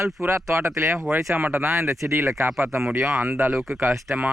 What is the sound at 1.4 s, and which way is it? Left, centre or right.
Speech, right.